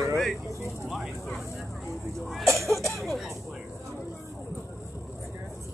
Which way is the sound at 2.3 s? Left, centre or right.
Centre.